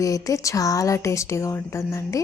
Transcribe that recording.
అయితే చాలా టేస్టీగా ఉంటుందండి.